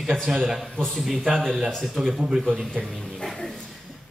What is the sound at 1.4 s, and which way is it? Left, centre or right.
Speech, centre.